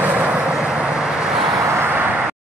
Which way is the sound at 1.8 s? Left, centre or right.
Right.